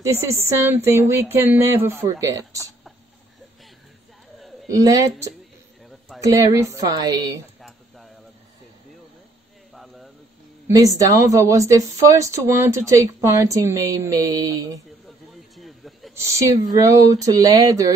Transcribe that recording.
This is something we can never forget. Let clarify. Miss Dalva was the first one to take part in Meimei. She wrote a letter